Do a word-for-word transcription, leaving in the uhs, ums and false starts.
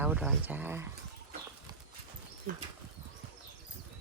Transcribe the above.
าวอุดรจ้า